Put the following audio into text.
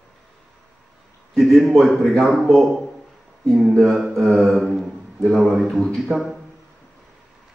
Chiedemmo e pregammo nell'aula liturgica.